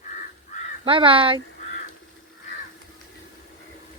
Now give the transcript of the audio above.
Bye bye.